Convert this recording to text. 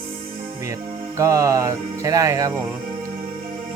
เบสก็ใช้ได้ครับผม